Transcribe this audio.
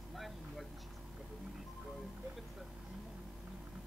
Знаний логических, которые есть в голове. Это, кстати, не